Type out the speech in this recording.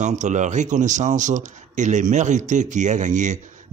La reconnaissance et les mérités qui a gagné.